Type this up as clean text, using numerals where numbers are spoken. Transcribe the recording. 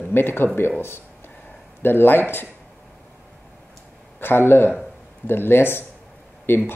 Medical bills. The light color, the less.